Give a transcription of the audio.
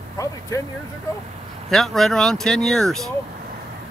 Probably 10 years ago? Yeah, right around 10 years.